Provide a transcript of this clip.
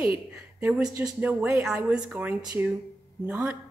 There was just no way I was going to not